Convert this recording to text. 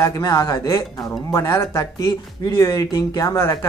லேக்குமே ஆகாது. நான் ரொம்ப நேரம் தட்டி video editing, camera.